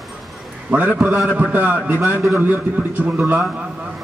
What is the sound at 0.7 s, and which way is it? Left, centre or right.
A man's voice, right.